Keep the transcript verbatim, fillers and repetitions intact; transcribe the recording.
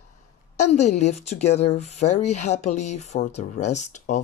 And they lived together very happily for the rest of.